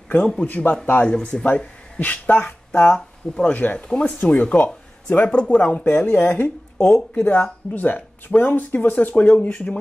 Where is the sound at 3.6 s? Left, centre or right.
Left.